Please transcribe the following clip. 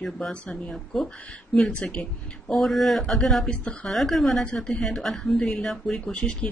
बआसानी आपको मिल सके। और अगर आप इस्तिखारा करवाना चाहते हैं तो अल्हम्दुलिल्लाह पूरी कोशिश की।